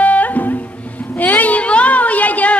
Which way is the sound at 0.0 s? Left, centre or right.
Left.